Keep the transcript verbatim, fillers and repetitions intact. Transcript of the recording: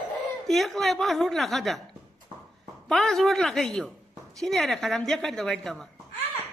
તે એકલાય પાંચ રોટલા ખાધા, પાંચ રોટલા ખાઈ ગયો. છીને હારે ખાધા? આમ દેખાડ દો વાટકામાં.